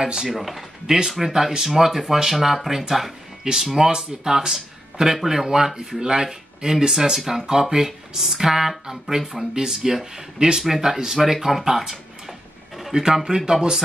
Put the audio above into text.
This printer is multifunctional printer. It's multitask, triple in one if you like. In the sense you can copy, scan, and print from this gear. This printer is very compact. You can print double